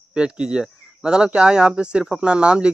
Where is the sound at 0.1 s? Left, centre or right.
Centre.